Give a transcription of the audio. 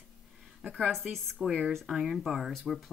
Across these squares, iron bars were